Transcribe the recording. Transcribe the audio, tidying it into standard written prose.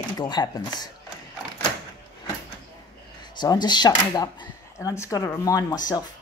Technical happens. So I'm just shutting it up, and I've just got to remind myself.